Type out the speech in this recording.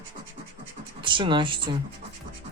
13.